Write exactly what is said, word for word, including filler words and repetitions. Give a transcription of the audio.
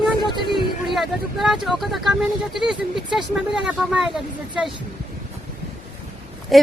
Kamyon götürüyor buraya. Dedikleri ki o kadar kamyonu götürüyorsun, bir çeşme bile yapamayla bize çeşme.